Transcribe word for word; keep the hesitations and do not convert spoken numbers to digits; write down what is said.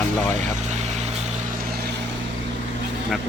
ลอยครับ นัก